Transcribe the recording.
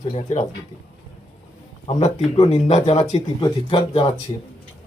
পিছনে আছে রাজনীতি। আমরা তীব্র নিন্দা জানাচ্ছি, তীব্র ধিক্কার জানাচ্ছি।